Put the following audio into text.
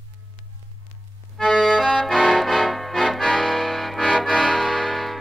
(no speech)